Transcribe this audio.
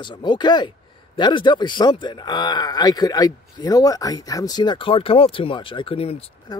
Okay. That is definitely something. You know what? I haven't seen that card come up too much. I couldn't even.